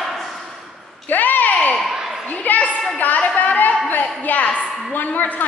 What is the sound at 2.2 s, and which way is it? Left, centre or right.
Speech, left.